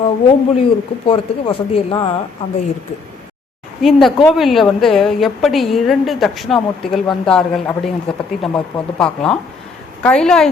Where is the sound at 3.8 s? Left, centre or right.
Centre.